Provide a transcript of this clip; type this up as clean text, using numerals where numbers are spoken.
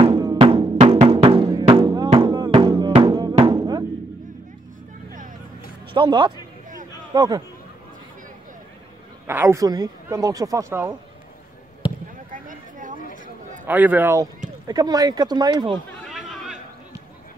Standaard? Welke? Nou, hoeft toch niet. Ik kan het ook zo vasthouden. Oh, jawel. Ik heb er maar één van.